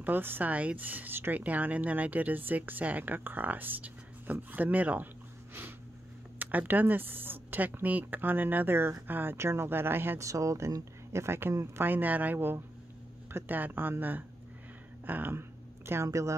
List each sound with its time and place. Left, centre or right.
0.0 s a woman's voice: right
0.5 s a woman's voice: right
5.5 s a sound: right
6.4 s a woman's voice: right
10.1 s speech: right
11.5 s speech: right
11.8 s a woman's voice: right
16.1 s speech: right